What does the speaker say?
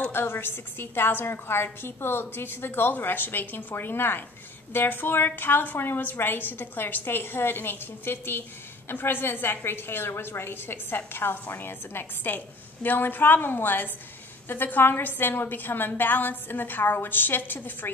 Over 60,000 required people due to the gold rush of 1849. Therefore, California was ready to declare statehood in 1850, and President Zachary Taylor was ready to accept California as the next state. The only problem was that the Congress then would become unbalanced and the power would shift to the free